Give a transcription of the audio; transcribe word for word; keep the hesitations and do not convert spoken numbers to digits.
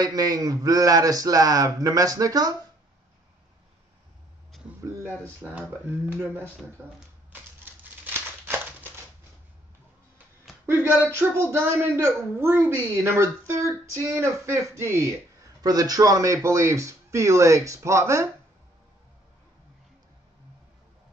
Lightning, Vladislav Namestnikov. Vladislav Namestnikov. We've got a triple diamond ruby, number thirteen of fifty, for the Toronto Maple Leafs, Felix Potvin.